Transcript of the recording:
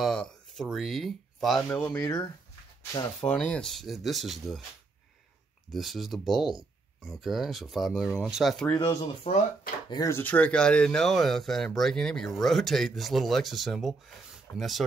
3 5 millimeter. Kind of funny. This is the bolt. Okay, so 5 millimeter on one side, 3 of those on the front. And here's a trick I didn't know. I didn't break anything, but you rotate this little Lexus symbol, and that